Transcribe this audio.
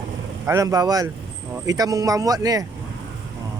Alang bawal. O, ita mung mamuat ne. O.